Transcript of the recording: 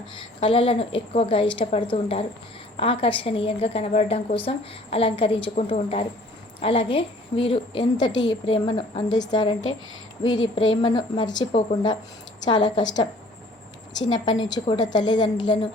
కళలను ఎక్కువగా ఇష్టపడుతూ ఉంటారు. ఆకర్షణీయంగా కనబడడం కోసం అలంకరించుకుంటూ ఉంటారు. అలాగే వీరు ఎంతటి ప్రేమను అందిస్తారంటే వీరి ప్రేమను మర్చిపోకుండా చాలా కష్టం. చిన్నప్పటి నుంచి కూడా తల్లిదండ్రులను.